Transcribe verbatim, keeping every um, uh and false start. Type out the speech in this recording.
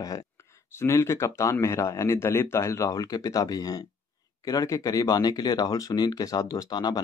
है। सुनील के कप्तान मेहरा यानी दलीप ताहिल राहुल के पिता भी हैं। किरण के करीब आने के लिए राहुल सुनील के साथ दोस्ताना बना।